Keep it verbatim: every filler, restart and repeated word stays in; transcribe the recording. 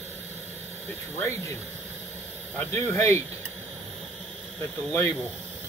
It's raging. I do hate that the label